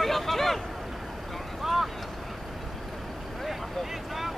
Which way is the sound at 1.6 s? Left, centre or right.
Centre.